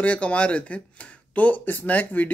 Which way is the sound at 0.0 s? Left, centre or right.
Left.